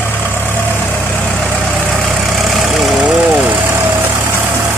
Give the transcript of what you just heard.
โอ้โห